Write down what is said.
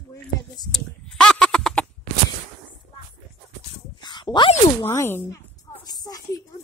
We're never scared. Why are you lying?